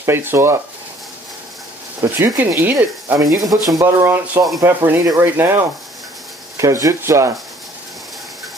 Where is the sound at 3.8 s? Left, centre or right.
Right.